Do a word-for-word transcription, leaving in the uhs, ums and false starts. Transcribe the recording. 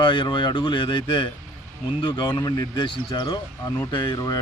ఇరవై అడుగులు ఏదైతే ముందు గవర్నమెంట్ నిర్దేశించారో ఆ నూట ఇరవై.